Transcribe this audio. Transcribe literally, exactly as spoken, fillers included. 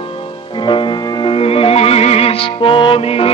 Cristo.